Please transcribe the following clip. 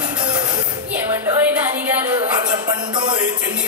ఏమండోయ్ నానిగారు? చెప్పండోయ్ చిన్ని.